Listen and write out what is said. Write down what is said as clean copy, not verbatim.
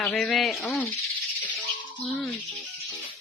Bebé.